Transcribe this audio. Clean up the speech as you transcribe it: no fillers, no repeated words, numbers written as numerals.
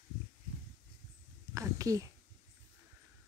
Aquí.